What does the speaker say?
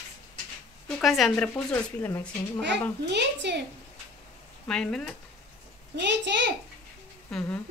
Du kannst andere Puzzle spielen, Maxim. Aber Niente. Meine Mille. Niente.